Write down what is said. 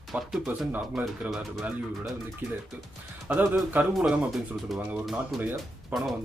10% நார்மலாக இருக்கிற வேல்யூ விட வந்து கீழே இருக்குது. அதாவது கருவூலகம் அப்படின்னு சொல்லி சொல்லுவாங்க. ஒரு நாட்டுடைய பணம் வந்து.